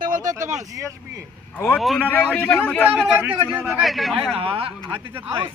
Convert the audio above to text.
बोलतात माणूस. अहो, चुना लावायची कामं चालली, सगळी चुना लावायची कामं. हा त्याच्यातला आहे.